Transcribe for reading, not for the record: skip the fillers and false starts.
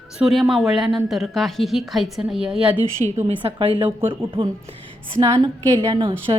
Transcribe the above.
सूर्य मावळल्यानंतर काहीही खायचं नाही आहे. या दिवशी तुम्ही सकाळी लवकर उठून स्नान केल्यानं.